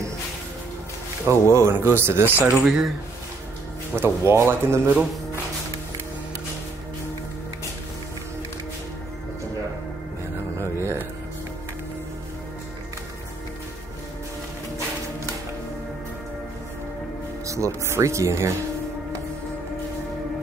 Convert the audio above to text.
Oh, whoa, and it goes to this side over here? With a wall like in the middle? Yeah. Man, I don't know yet. It's a little freaky in here.